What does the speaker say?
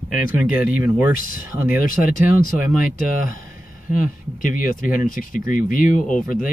And it's going to get even worse on the other side of town, so I might give you a 360-degree view over there.